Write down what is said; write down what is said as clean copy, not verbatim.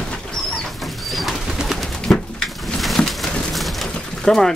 Come on.